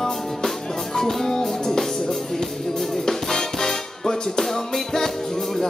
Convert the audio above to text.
My cool disappears. But you tell me that you love.